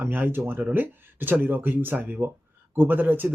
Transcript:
အများကြီးကြုံရတော့လေတစ်ချက်လေးတော့ဂရုစိုက်ပေးပေါ့။ကိုပတ်သက်တဲ့ချစ်။